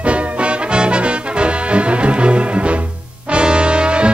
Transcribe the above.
(no speech)